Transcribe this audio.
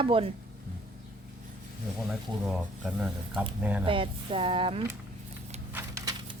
บน เรื่องว่าไรกูรอกันน่าจะกลับแน่นะ 83